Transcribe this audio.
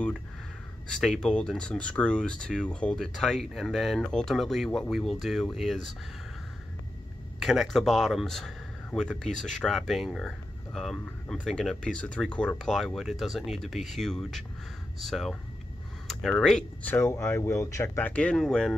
Stapled and some screws to hold it tight, and then ultimately what we will do is connect the bottoms with a piece of strapping, or I'm thinking a piece of 3/4 plywood. It doesn't need to be huge. So, all right, so I will check back in when